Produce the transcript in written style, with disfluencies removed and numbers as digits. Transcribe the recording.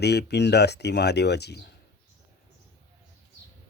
पिंड असते महादेवाची.